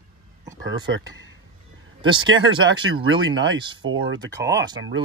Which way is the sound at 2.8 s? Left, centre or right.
Right.